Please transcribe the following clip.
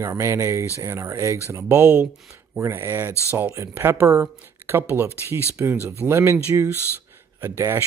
Our mayonnaise and our eggs in a bowl. We're going to add salt and pepper, a couple of teaspoons of lemon juice, a dash